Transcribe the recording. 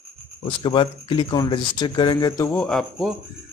उसके बाद click on register करेंगे तो वो आपको